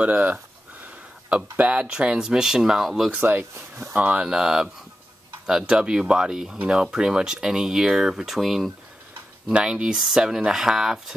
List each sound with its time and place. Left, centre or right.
0.0 s speech: right; by 3.1 s centre
3.1 s speech: right
3.9 s speech: centre
9.5 s speech: centre